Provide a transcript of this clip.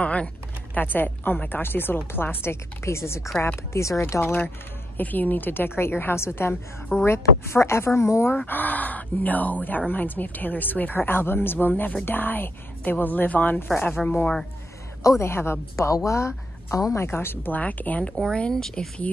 On. That's it. Oh my gosh, these little plastic pieces of crap. These are $1 if you need to decorate your house with them. Rip Forevermore. No, that reminds me of Taylor Swift. Her albums will never die. They will live on forevermore. Oh, they have a boa. Oh my gosh, black and orange. If you